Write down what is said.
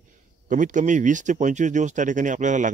कमीत कमी 20 ते 25 दिवस त्या ठिकाणी आपल्याला.